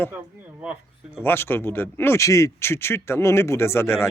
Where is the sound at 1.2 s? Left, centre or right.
Left.